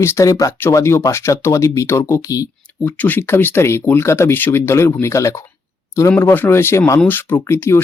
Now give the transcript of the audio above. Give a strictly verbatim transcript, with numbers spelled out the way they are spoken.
বিস্তারে প্রাচ্যবাদী ও পাশ্চাত্যবাদী বিতর্ক কি? উচ্চশিক্ষা বিস্তারে কলকাতা বিশ্ববিদ্যালয়ের ভূমিকা লেখো। দু নম্বর প্রশ্ন রয়েছে, মানুষ, প্রকৃতি ও।